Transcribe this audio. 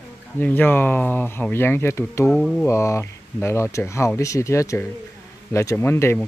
Nhưng do hậu giang thì tụ tú đợi lo chở hậu đi xí thì chở lại chở muốn đề một.